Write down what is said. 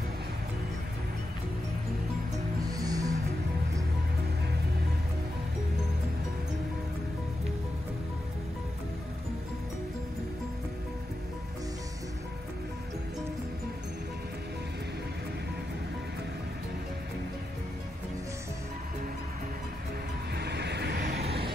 (no speech)